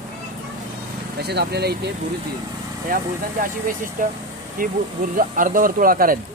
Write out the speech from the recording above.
तसेच आपल्याला इथे बुरुज दिसेल. या बुरुजांची अशी वैशिष्ट्य की बुरुज अर्धवर्तुळाकार आहेत.